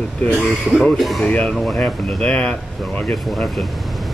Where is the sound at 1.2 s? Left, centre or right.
Centre.